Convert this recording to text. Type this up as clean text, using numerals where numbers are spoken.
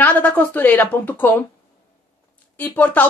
Jornadadacostureira.com e Portal